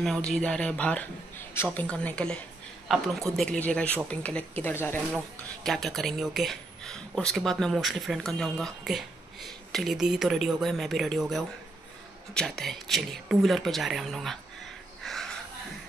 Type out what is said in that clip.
मैं और जी जा रहे हैं बाहर शॉपिंग करने के लिए। आप लोग खुद देख लीजिएगा शॉपिंग के लिए किधर जा रहे हैं हम लोग, क्या क्या करेंगे। ओके, और उसके बाद मैं मोस्टली फ्रेंड कन जाऊँगा। ओके चलिए, दीदी तो रेडी हो गए, मैं भी रेडी हो गया हूँ, जाते हैं। चलिए टू व्हीलर पे जा रहे हैं हम लोग।